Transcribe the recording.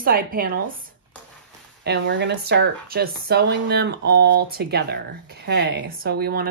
Side panels, and we're gonna start just sewing them all together. Okay, so we wanna